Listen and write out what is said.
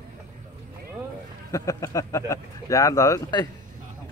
Dạ anh Tưởng.